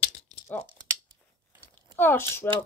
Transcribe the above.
Oh, well.